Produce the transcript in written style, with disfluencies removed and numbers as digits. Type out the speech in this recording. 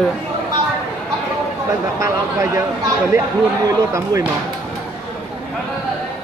ដឹងថាបាល់អត់វាយទៅលាក់ខ្លួនមួយលោតតែមួយមក។